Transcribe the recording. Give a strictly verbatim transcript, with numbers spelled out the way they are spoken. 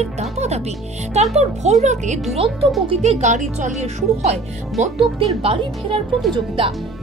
দাপাদাপি। তারপর ভোর রাতে দুরন্ত গতিতে গাড়ি চালিয়ে শুরু হয় মদ্যপদের বাড়ি ফেরার প্রতিযোগিতা।